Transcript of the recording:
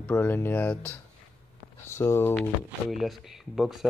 Probably not. So I will ask Boxa.